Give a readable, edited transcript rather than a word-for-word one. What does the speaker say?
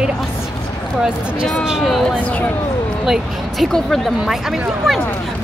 Us for us to just chill and like take over the mic. I mean, we weren't.